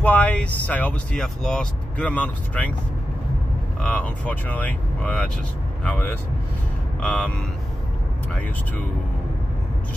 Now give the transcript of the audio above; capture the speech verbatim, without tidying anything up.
Wise, I obviously have lost a good amount of strength, uh, unfortunately. Well, that's just how it is. Um, I used to just